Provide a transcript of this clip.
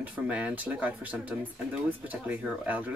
For men to look out for symptoms, and those particularly who are elderly.